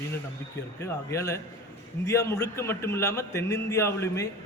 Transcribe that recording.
அப்படின்னு நம்பிக்கை இருக்குது. ஆகையால் இந்தியா முழுக்க மட்டும் இல்லாமல் தென்னிந்தியாவிலுமே.